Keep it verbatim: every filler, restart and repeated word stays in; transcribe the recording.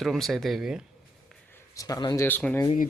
Rooms అయితే ఇవి స్నానం చేసుకునేవి.